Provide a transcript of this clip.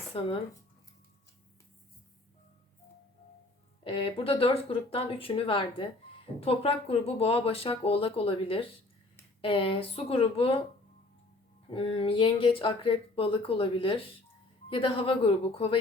İnsanın. Burada 4 gruptan 3'ünü verdi. Toprak grubu Boğa, Başak, Oğlak olabilir. Su grubu Yengeç, Akrep, Balık olabilir. Ya da hava grubu Kova,